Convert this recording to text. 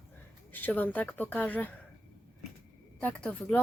Jeszcze Wam tak pokażę. Tak to wygląda.